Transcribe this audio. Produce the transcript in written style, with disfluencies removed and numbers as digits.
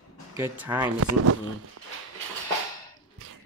Good time, isn't he?